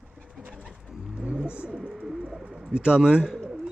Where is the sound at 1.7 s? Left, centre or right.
Centre.